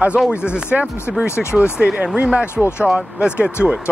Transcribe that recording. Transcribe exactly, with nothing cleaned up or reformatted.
As always, this is Sam from Siberia six Real Estate and RE/MAX Realtron. Let's get to it. So